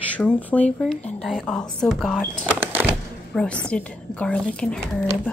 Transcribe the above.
Shroom flavor. And I also got roasted garlic and herb.